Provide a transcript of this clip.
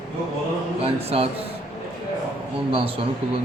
Ben saat 10'dan sonra kullanıyorum.